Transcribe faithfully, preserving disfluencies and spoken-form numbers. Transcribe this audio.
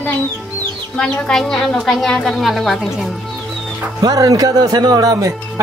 Mando kanya ando kanya kar ngale watin sen. Mar inka do seno ora me.